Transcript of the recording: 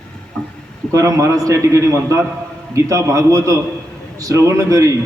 तुकाराम महाराज त्या ठिकाणी म्हणतात, गीता भागवत श्रवण करी.